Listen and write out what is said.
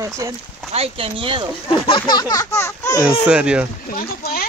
Ay, qué miedo. En serio. ¿Cuánto fue?